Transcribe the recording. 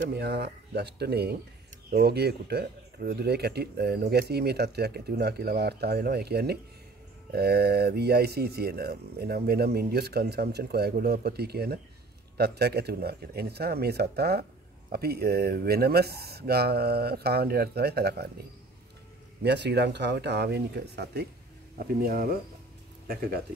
මෙයා දෂ්ටනයෙන් රෝගියෙකුට රුධිරයේ කැටි නොගැසීමේ තත්ත්වයක් ඇති වුණා කියලා වාර්තා වෙනවා. ඒ කියන්නේ VICC එනම් වෙනම් induced consumption coagulopathy කියන තත්ත්වයක් ඇති වුණා කියලා. ඒ නිසා මේ සතා අපි වෙනම කාණ්ඩයකට තමයි සලකන්නේ. මෙයා ශ්‍රී ලංකාවට ආවේනික සතෙක්. අපි මෙයාව රැකගත.